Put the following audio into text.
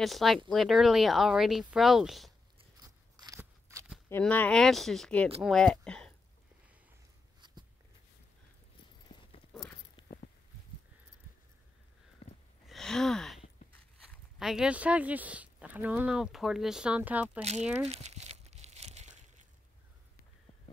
It's like literally already froze. And my ass is getting wet. I guess I just, I don't know, pour this on top of here.